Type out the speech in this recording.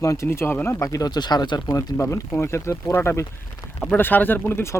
9 ইঞ্চি নিচে হবে না, বাকিটা হচ্ছে 4.5 2.75 পাবেন। কোনো ক্ষেত্রে পোড়াটা আপনারা 4.5 2.75।